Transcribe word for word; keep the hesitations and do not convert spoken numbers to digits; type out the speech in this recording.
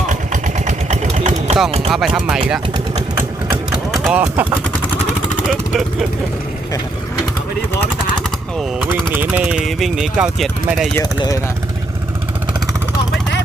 ต้องเอาไปทำใหม่อีกแล้ว พอ ไม่ดีพอพี่สาร โอ้โหวิ่งหนีไม่วิ่งหนีเก้าเจ็ดไม่ได้เยอะเลยนะ ผมออกไม่เต็ม